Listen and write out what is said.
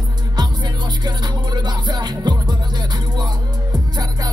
아무 생각 없이 그냥 눈물을 박자. 돈을 벌어져 들어와.